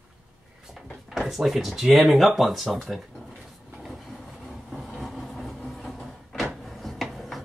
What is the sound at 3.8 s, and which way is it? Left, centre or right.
Train, centre.